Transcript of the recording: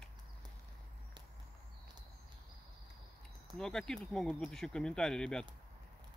Ну а какие тут могут быть еще комментарии, ребят?